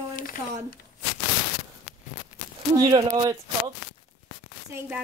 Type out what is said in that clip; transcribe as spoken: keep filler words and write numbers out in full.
What it's called. You don't know what it's called? Saying that.